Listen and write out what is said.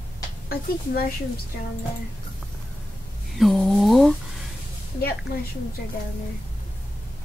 I think mushrooms down there. No. Yep, mushrooms are down there.